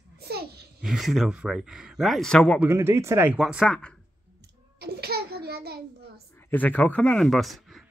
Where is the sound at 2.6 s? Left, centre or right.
Centre.